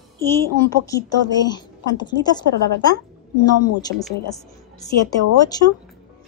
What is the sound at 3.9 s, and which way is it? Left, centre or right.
Speech, right.